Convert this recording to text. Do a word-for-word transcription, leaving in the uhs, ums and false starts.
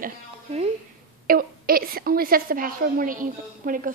Hmm? It, it only sets the password when it when it goes.